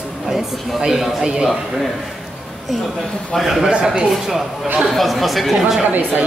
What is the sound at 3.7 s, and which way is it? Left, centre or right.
Speech, right.